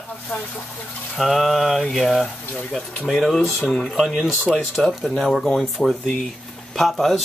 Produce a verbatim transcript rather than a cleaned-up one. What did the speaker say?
Uh, yeah. You know, we got the tomatoes and onions sliced up, and now we're going for the papas.